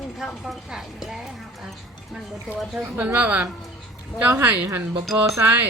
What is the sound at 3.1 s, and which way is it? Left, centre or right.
A woman's voice, right.